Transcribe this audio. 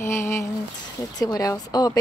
And let's see what else. Oh,